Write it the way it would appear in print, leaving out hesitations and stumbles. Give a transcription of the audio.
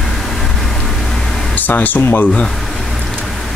Size số 10 ha.